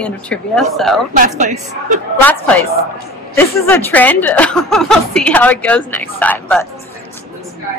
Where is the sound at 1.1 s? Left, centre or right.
Centre.